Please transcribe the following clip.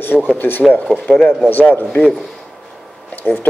Рухатись легко вперед, назад, вбік. І в